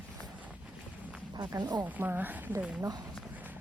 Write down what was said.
พากันออกมาเดินเนาะ